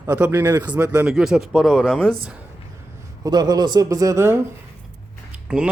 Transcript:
Отопление xizmatlarini ko'rsatib boraveramiz. Xudo xohlasa, bizada.